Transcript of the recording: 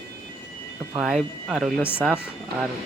Pipe আর হইলো সাফ আর।